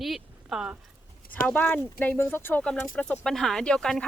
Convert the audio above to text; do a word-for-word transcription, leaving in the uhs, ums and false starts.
นี่เอ่อ ชาวบ้านในเมืองซอกโชกำลังประสบปัญหาเดียวกันค่ะ.